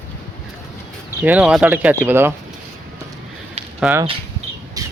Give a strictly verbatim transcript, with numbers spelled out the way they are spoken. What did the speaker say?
ಏನೋ ಮಾತಾಡೋಕ್ಕೆ ಆತಿ ಬದ. ಹಾಂ.